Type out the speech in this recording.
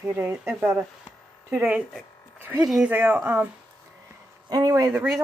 Few days, about 2 days, 3 days ago. Anyway, the reason